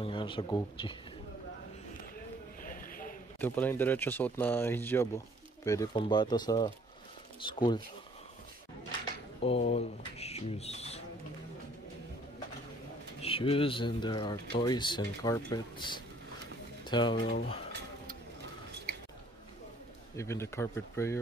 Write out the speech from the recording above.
Nangyari sa Gucci. Ito pala yung diretso suot na hijab, oh. Pwede pambata sa school. All shoes. Shoes, and there are toys and carpets, towel, even the carpet prayer.